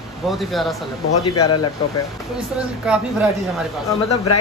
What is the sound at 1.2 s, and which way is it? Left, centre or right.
Speech, left.